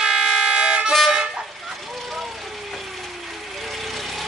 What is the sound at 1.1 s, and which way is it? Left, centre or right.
Toot, centre.